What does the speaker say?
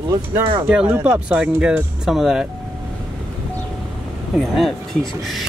Look, no, no, no. Yeah, loop up so I can get some of that. Look at that piece of shit.